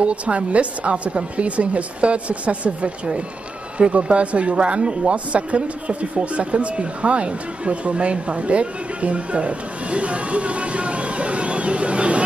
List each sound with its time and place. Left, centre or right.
0.0 s speech: right